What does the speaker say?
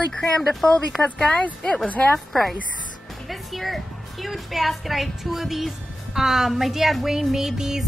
Crammed it full because, guys, it was half price. This here huge basket, I have two of these. My dad, Wayne, made these.